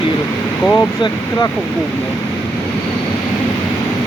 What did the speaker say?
Kołobrzeg Kraków Główny.